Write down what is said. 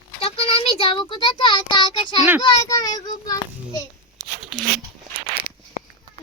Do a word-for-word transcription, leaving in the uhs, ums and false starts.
তখন আমি যাবো কোথায়? তো একা একা সাজবো, একা মেকআপ আসছে।